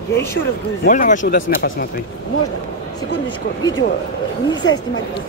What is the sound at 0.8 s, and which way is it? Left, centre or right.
A man's voice, left.